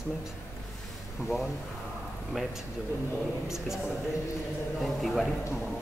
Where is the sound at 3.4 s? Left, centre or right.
Centre.